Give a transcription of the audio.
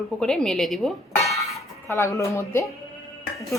অল্প করে মেলে দিব থালাগুলোর মধ্যে। একটু।